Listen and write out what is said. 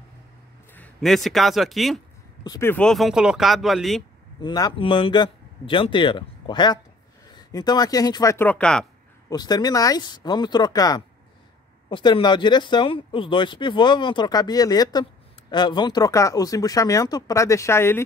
Nesse caso aqui, os pivôs vão colocados ali na manga dianteira, correto? Então aqui a gente vai trocar os terminais, vamos trocar os terminal de direção, os dois pivôs, vamos trocar a bieleta, vamos trocar os embuchamentos para deixar ele